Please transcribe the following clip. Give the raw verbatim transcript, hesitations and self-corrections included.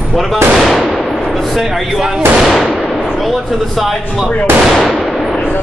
What about, let's say, are you on, roll it to the side and look.